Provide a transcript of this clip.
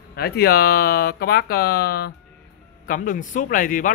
Đấy thì các bác cắm đường súp này thì bác.